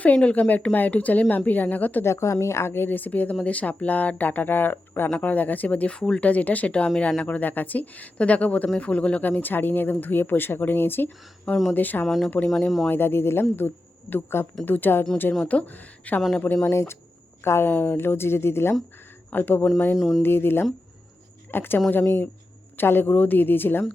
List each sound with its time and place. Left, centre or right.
0.0 s speech: left
2.0 s speech: left
12.0 s speech: centre
12.9 s a woman's voice: left
16.6 s speech: left
17.7 s speech: left
20.0 s speech: centre
20.2 s speech: left